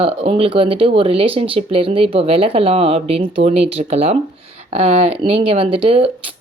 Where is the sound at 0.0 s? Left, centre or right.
Right.